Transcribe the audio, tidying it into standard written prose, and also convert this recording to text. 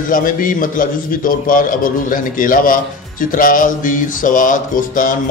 में भी मतला जुज़वी तौर पर अबरलूद रहने के अलावा चित्राल, दीर, स्वात, कोस्तान,